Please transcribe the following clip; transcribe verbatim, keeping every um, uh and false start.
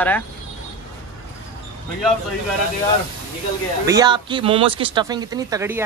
रहा है भैया, आप सही कह रहे थे यार, निकल गया। भैया आपकी मोमोज की स्टफिंग इतनी तगड़ी है।